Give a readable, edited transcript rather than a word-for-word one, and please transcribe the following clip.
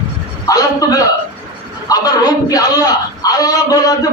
আল্লাহ তো আপনার রূপ কি আল্লাহ, আল্লাহ বলার যে।